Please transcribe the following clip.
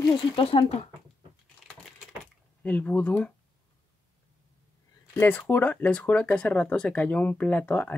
Diosito santo. El vudú. Les juro que hace rato se cayó un plato.